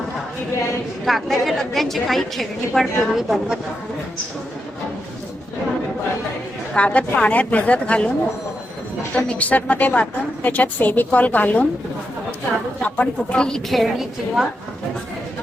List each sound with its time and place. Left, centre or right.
1.0 s a woman's voice: centre
6.7 s a woman's voice: left
9.1 s a woman's voice: left
12.8 s speech: centre
13.7 s a woman's voice: centre